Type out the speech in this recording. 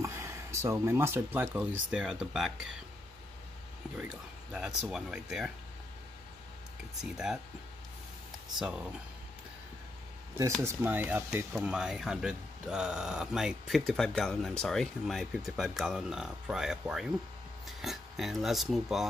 So my mustard pleco is there at the back. Here we go. That's the one right there. You can see that. So this is my update from my 55 gallon, I'm sorry, my 55 gallon fry aquarium. And let's move on.